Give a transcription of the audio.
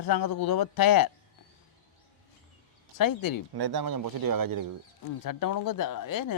அரசாங்கத்துக்கு உதவ தயார். சரி தெரியும். இன்றைக்கு தான் கொஞ்சம் பாசிட்டிவாக காய்ச்சிருக்குது. சட்டம் ஒழுங்கு ஏன்?